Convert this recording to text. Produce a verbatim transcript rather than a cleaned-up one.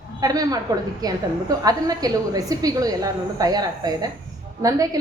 ಕಡಿಮೆ ಮಾಡ್ಕೊಳ್ಳೋದಕ್ಕೆ ಅಂತಂದ್ಬಿಟ್ಟು ಅದನ್ನು ಕೆಲವು ರೆಸಿಪಿಗಳು ಎಲ್ಲನೂ ತಯಾರಾಗ್ತಾ ಇದೆ. ನನ್ನದೇ.